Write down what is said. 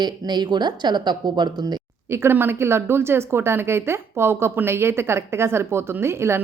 నెయ్యి కూడా చాలా తక్కువ పడుతుంది. ఇక్కడ మనకి లడ్డూలు చేసుకోవటానికైతే పావు కప్పు నెయ్యి అయితే కరెక్ట్గా సరిపోతుంది. ఇలా.